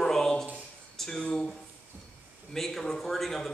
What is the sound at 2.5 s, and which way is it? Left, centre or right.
Speech, centre.